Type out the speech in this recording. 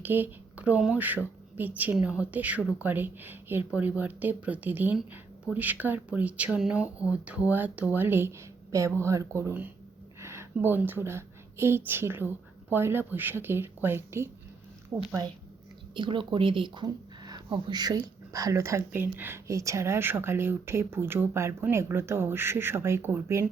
ক্রমশ বিচ্ছিন্ন হতে শুরু করে। এর পরিবর্তে প্রতিদিন পরিষ্কার পরিচ্ছন্ন ও ধোয়া তোয়ালে ব্যবহার করুন। বন্ধুরা, এই ছিল পয়লা বৈশাখের কয়েকটি উপায়। এগুলো করে দেখুন, অবশ্যই ভালো থাকবেন। এছাড়া সকালে উঠে পুজো পার্বণ এগুলো তো অবশ্যই সবাই করবেন।